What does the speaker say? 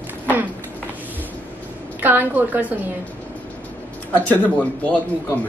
कान खोलकर सुनिए। अच्छे से बोल, बहुत मुंह कम है।